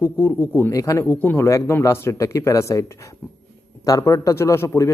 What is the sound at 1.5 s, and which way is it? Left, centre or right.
A man's voice, left.